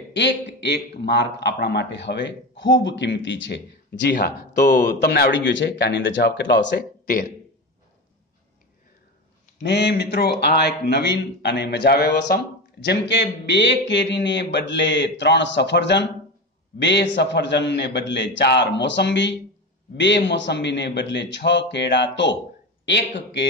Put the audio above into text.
એક એક માર્ક આપણા માટે હવે ખૂબ કિંમતી છે. જી હા, તો તમને આવડી ગયું છે કે આની અંદર જવાબ કેટલો આવશે? 13. ને મિત્રો, આ એક નવીન અને મજા આવે એવો સમ. જેમ કે બે કેરીને બદલે ત્રણ સફરજન, બે સફરજનને બદલે ચાર મોસંબી, બે મોસંબીને બદલે છ કેળા, તો એક.